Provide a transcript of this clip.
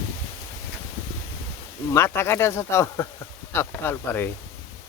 মাথা কাটাছে তাও পাল পারে।